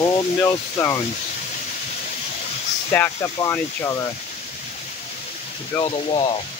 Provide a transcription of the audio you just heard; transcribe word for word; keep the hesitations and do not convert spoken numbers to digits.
Old millstones stacked up on each other to build a wall.